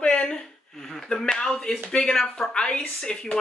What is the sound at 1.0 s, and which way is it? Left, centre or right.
A woman's voice, centre.